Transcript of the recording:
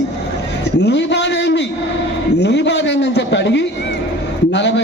నీ బాధ ఏంది, నీ బాధ ఏందని చెప్పి అడిగి 40.